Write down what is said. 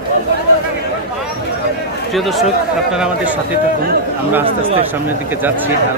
প্রিয় দর্শক, আপনারা আমাদের সাথে থাকুন, আমরা আস্তে আস্তে সামনের দিকে যাচ্ছি। আর